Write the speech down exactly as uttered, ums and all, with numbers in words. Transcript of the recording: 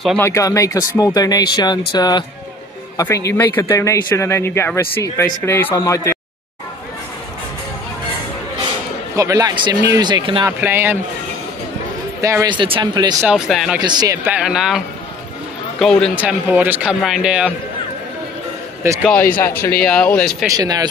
So I might go and make a small donation to, I think you make a donation and then you get a receipt basically, so I might do. Got relaxing music and now playing. There is the temple itself there, and I can see it better now. Golden Temple, I'll just come round here. There's guys actually, uh, oh, there's fish in there as